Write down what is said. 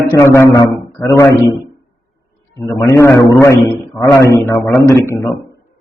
தான் நாம் கருவாகி இந்த மனிதனாக உருவாகி ஆளாகி நாம் வளர்ந்திருக்கின்றோம்.